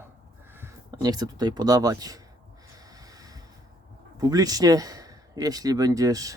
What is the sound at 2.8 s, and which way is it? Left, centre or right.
Snort, centre.